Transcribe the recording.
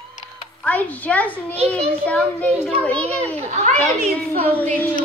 I just need something to eat. I need something to